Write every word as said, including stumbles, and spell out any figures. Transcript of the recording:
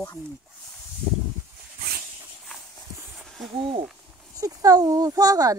합니다. 그리고 식사 후 소화가 안